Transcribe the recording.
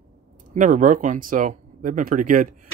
Never broke one, so they've been pretty good.